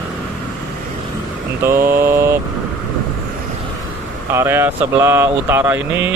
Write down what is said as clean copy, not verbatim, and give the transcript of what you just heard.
Untuk area sebelah utara ini